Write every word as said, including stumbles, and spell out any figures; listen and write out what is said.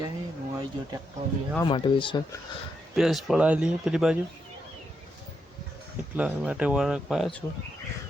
હું આવી ગયો ટ્રેક્ટર બેહવા માટે. સ્પેશિયલ ભેંસ પડાયેલી પેલી બાજુ, એટલા માટે વળકવા આવ્યો છું.